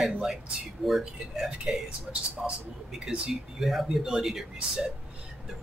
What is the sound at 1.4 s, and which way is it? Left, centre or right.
Speech, centre.